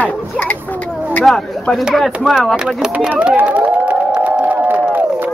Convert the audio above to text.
Да, побеждает Смайл. Аплодисменты.